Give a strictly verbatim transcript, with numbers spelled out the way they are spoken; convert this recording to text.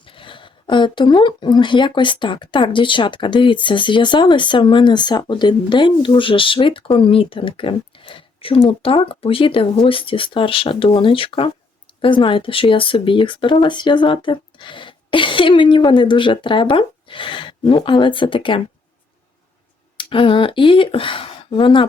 Тому якось так. Так, дівчатка, дивіться, зв'язалися в мене за один день дуже швидко мітенки. Чому так? Бо їде в гості старша донечка. Ви знаєте, що я собі їх збиралась в'язати. І мені вони дуже треба. Ну, але це таке. І вона